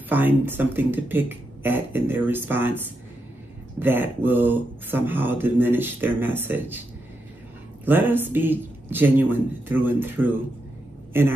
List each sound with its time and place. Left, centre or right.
0.1 s speech: centre
3.8 s speech: centre
7.8 s speech: centre